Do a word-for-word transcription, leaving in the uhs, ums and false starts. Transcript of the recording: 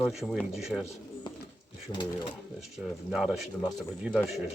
Jak się mówi, dzisiaj jest, jak się mówi, o, jeszcze w miarę siedemnasta godzina, się.